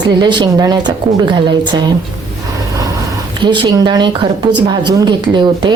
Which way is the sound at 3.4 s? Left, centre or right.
Centre.